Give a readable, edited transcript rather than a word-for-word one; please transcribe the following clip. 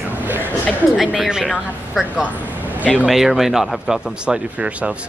I may or may not have forgotten. You may or may not have got them slightly for yourself.